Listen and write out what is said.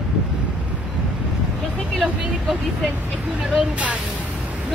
Yo sé que los médicos dicen es un error humano.